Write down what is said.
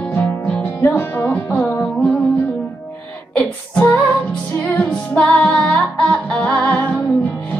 No, it's time to smile.